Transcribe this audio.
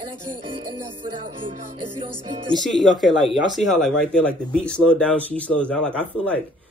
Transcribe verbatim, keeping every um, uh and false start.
And I can't eat enough without you. If you don't speak the You see, okay, like, y'all see how, like, right there, like, the beat slowed down, she slows down. Like, I feel like